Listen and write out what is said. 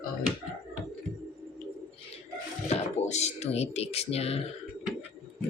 Tapos, itong ATX niya.